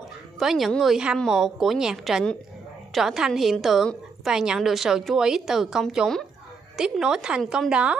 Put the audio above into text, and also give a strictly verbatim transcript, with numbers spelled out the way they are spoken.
với những người hâm mộ của nhạc Trịnh, trở thành hiện tượng và nhận được sự chú ý từ công chúng. Tiếp nối thành công đó.